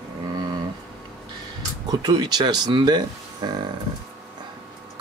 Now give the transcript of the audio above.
Kutu içerisinde.